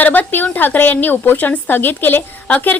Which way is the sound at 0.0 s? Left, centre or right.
Left.